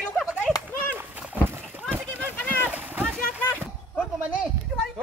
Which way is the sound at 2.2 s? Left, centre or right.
Left.